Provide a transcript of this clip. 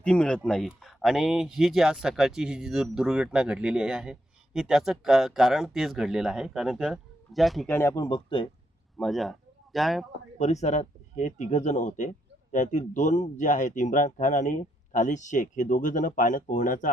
ती मिळत नाही. आणि ही जी आज सकाळची ही जी दुर्घटना घडलेली आहे, ही त्याचं कारण तेच घडलेलं आहे. कारण का ज्या ठिकाणी आपण बघतोय माझ्या त्या परिसरात हे तिघंजण होते, त्यातील दोन जे आहेत इम्रान खान आणि खालिद शेख, हे दोघंजण पाण्यात पोहण्याचा.